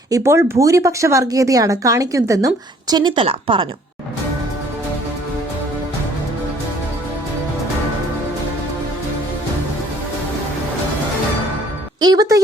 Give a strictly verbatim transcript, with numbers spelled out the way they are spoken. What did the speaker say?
ഇപ്പോൾ ഭൂരിപക്ഷ വർഗീയതയാണ് കാണിക്കുന്നതെന്നും ചെന്നിത്തല പറഞ്ഞു. എഴുപത്തി.